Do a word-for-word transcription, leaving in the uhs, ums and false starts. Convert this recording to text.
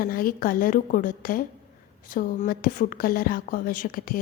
ಚೆನ್ನಾಗಿ ಕಲರು ಕೊಡುತ್ತೆ. ಸೊ ಮತ್ತು ಫುಡ್ ಕಲರ್ ಹಾಕೋ ಅವಶ್ಯಕತೆ.